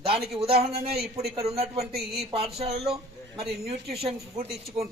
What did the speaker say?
దానికి ఉదాహరణనే ఇప్పుడు ఇక్కడ ఉన్నటువంటి ఈ పాఠశాలలో మరి న్యూట్రిషన్ ఫుడ్ ఇచ్చుకుంటూ.